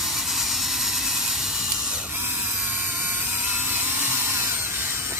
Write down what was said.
(no speech)